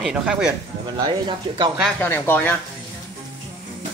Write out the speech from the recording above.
Thì nó khác biệt. Để mình lấy giáp chữ cong khác cho anh em coi nhá.